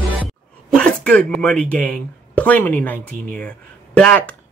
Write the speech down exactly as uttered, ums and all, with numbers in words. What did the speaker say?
What's good, Money Gang? Play Money nineteen here, back.